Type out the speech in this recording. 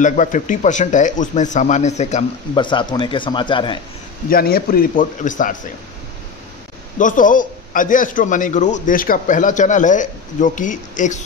लगभग 50% है, उसमें सामान्य से कम बरसात होने के समाचार हैं। जानिए पूरी रिपोर्ट विस्तार से। दोस्तों, अजय एस्ट्रो मनी गुरु देश का पहला चैनल है जो कि एक